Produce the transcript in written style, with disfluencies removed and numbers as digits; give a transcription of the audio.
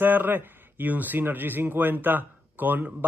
R y un Synergy 50 con